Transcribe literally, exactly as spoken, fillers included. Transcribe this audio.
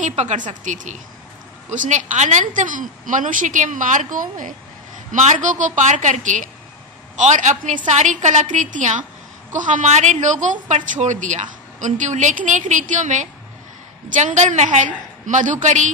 पकड़ सकती थी। उसने अनंत मनुष्य के मार्गों में मार्गों को पार करके और अपनी सारी कलाकृतियां को हमारे लोगों पर छोड़ दिया। उनकी उल्लेखनीय कृतियों में जंगल महल, मधुकरी।